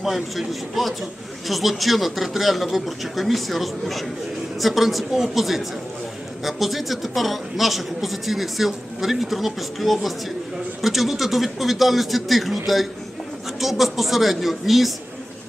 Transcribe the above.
Маємо сьогодні ситуацію, що злочинна територіальна виборча комісія розпущена. Це принципова позиція. Позиція тепер наших опозиційних сил на рівні Тернопільської області притягнути до відповідальності тих людей, хто безпосередньо ніс